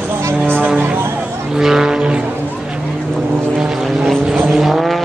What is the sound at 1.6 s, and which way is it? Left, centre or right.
Vehicle, centre.